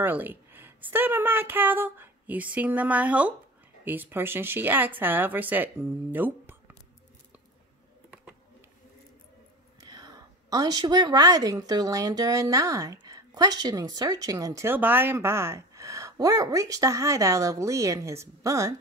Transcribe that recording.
Early. Slim and my cattle, you seen them, I hope? Each person she asked, however, said nope. On she went riding through Lander and nigh, questioning, searching, until by and by word reached the hideout of Lee and his bunch.